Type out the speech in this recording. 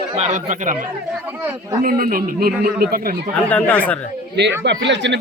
మా రోజు పక్కన రమ్మా. ఉండు, ఉండు, ఉండు, ఉండు. నువ్వు పక్కన, నువ్వు పక్కన. అంత సార్. పిల్లలు చిన్న.